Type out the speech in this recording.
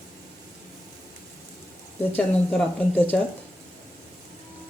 त्याच्यानंतर आपण त्याच्यात